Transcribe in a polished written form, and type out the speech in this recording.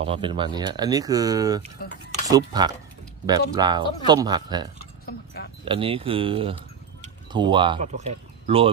ออกมาเป็นประมาณนี้อันนี้คือ ซุปผักแบบลาวส้มผักฮะ อันนี้คือ ถั่ว โรย